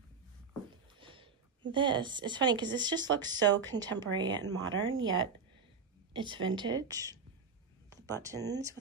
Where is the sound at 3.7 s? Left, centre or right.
Right.